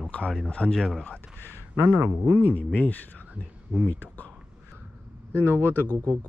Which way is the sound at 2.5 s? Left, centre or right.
Left.